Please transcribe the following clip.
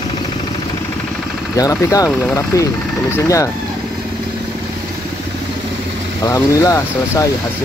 Yang rapi Kang, yang rapi finishingnya. Alhamdulillah selesai hasil.